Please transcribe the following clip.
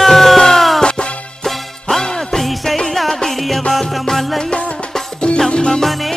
ಶ್ರೀಶೈಲಗಿರಿಯ ವಾಸ ಮಲ್ಲಯ್ಯ, ನಮ್ಮ ಮನೆ.